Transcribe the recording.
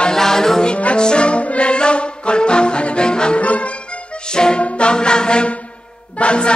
הללו התעקשו ללא כל פחד ואמרו שטוב להם.